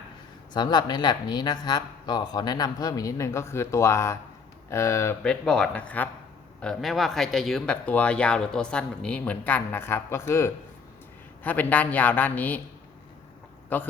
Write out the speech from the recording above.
สำหรับในแลบนี้นะครับ ก็ขอแนะนำเพิ่มอีกนิดนึงก็คือตัว breadboard นะครับไม่ว่าใครจะยืมแบบตัวยาวหรือตัวสั้นแบบนี้เหมือนกันนะครับ ก็คือ ถ้าเป็นด้านยาวด้านนี้ ก็คือ